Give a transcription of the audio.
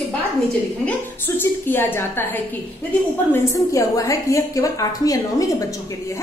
बाद नीचे लिखेंगे सूचित किया जाता है कि, यदि ऊपर मेंशन किया हुआ है कि यह केवल 8वीं या 9वीं के बच्चों के लिए है।